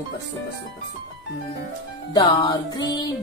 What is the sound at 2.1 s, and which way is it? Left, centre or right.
Music, centre.